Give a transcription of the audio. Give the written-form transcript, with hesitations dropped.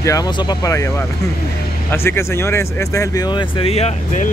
Llevamos sopas para llevar. Así que, señores, este es el video de este día.